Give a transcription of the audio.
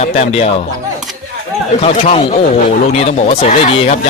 แต้มเดียว เข้าช่องโอ้โหลูกนี้ต้องบอกว่าเสิร์ฟได้ดีครับ